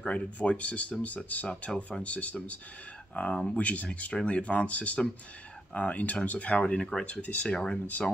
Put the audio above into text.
Integrated VoIP systems, that's telephone systems, which is an extremely advanced system in terms of how it integrates with your CRM and so